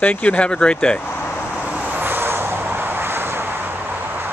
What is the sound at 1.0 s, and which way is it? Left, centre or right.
Speech, left.